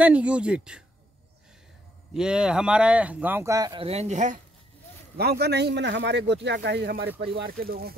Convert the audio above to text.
Can use it. ये हमारा गांव का रेंज है, गांव का नहीं मैंने हमारे गोतिया का ही, हमारे परिवार के लोगों का।